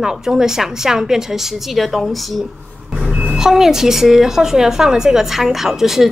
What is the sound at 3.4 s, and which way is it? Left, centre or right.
A woman's voice, centre.